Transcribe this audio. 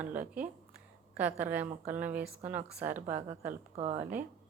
దానిలోకి కాకరకాయ ముక్కలను వేసుకొని ఒకసారి బాగా కలుపుకోవాలి.